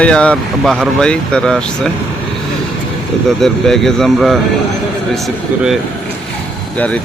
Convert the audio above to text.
আর বাহার ভাই তারা আসছে, তো তাদের ব্যাগেজ আমরা রিসিভ করে গাড়ি।